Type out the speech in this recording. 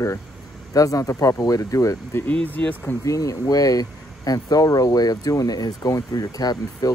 That's not the proper way to do it. The easiest, convenient way and thorough way of doing it is going through your cabin filter.